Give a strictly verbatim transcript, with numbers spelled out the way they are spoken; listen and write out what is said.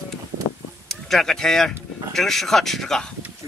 这个天正适合吃这个。